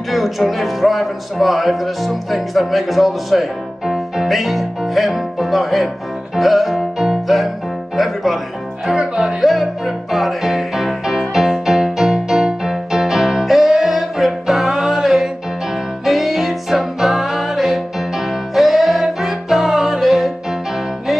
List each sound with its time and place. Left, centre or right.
0.1 s speech: centre
6.3 s music: centre
8.9 s music: centre
9.4 s music: centre